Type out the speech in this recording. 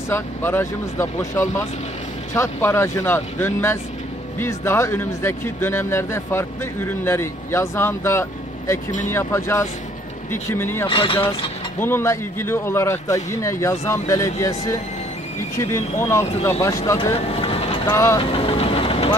Barajımız da boşalmaz. Çat barajına dönmez. Biz daha önümüzdeki dönemlerde farklı ürünleri Yazıhan'da ekimini yapacağız, dikimini yapacağız. Bununla ilgili olarak da yine Yazıhan Belediyesi 2016'da başladı. Daha